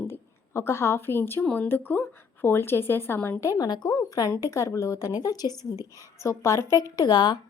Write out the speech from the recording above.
ఒక half inch ముందుకు fold చేసేసామంటే మనకు ఫ్రంట్ కర్వ్ లోత్ అనేది వచ్చేస్తుంది. సో పర్ఫెక్ట్గా.